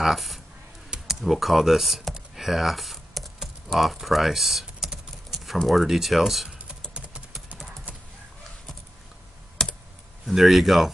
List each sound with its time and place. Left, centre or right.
0.0 s speech: centre
0.8 s a sound: centre
1.2 s speech: centre
2.3 s typing: centre
5.6 s speech: centre
6.9 s a sound: centre
9.6 s computer keyboard: centre
10.2 s speech: centre